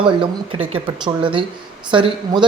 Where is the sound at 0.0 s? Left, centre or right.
Right.